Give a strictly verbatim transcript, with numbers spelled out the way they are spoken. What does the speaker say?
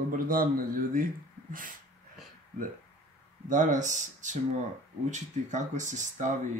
Dobar dan, ljudi. Danas ćemo učiti kako se stavi.